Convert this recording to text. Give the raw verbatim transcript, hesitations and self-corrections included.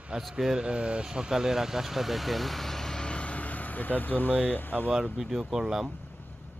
আজকের সকালের আকাশটা দেখেন, এটার জন্যই আবার ভিডিও করলাম।